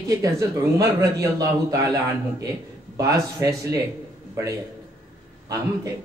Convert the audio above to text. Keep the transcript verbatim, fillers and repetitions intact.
कि हज़रत उमर रदी अल्लाह ताला अन्हु के बाज़ फैसले बड़े अहम थे।